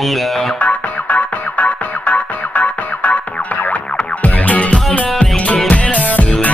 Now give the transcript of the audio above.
Work it harder, make it better, do it.